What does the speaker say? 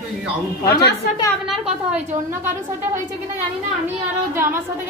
আমার সাথে আপনার কথা হয়েছে, অন্য কারোর সাথে হয়েছে কিনা জানি না। আমি আরো আমার সাথে।